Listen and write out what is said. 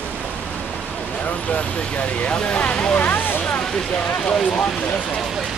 Börjar bygga rejält.